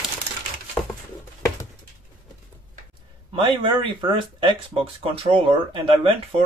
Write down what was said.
My very first Xbox controller, and I went for